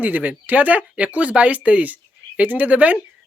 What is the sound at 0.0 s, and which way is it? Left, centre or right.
Speech, right.